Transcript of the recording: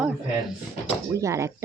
ওই আর একটা।